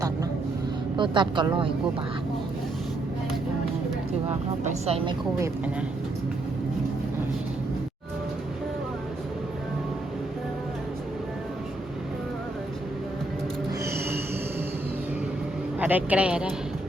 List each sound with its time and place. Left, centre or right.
0.9 s speech: centre
4.9 s speech: right
13.8 s a sound: centre
15.8 s speech: centre